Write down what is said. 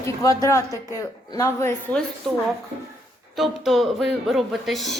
Такі квадратики на весь листок. Тобто ви робите.